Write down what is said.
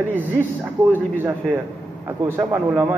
Li zis akoz li bizin fer. Akoz sa, bann oulama